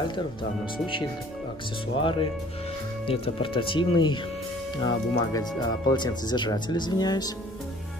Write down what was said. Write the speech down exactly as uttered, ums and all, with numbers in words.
В данном случае аксессуары. Это портативный бумага, полотенцедержатель, извиняюсь.